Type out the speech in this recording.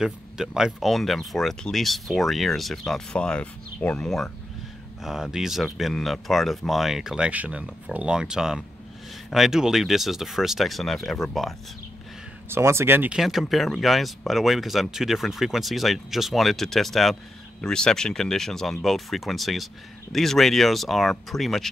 I've owned them for at least 4 years, if not 5 or more. These have been a part of my collection and for a long time. And I do believe this is the first Tecsun I've ever bought. So once again, you can't compare, guys, by the way, because I'm two different frequencies. I just wanted to test out the reception conditions on both frequencies. These radios are pretty much